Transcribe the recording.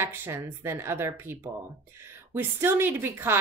Than other people. We still need to be cautious.